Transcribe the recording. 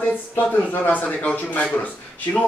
Tot în zona asta de cauciuc mai gros. Și nu